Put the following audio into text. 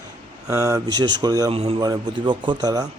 বিশেষ করে যারা মোহনবাগানের প্রতিপক্ষ তারা।